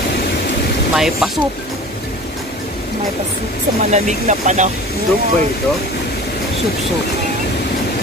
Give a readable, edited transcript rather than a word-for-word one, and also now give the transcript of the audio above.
May pasoup. May pasoup sa malamig na panahon. Soup ba ito? Soup, soup.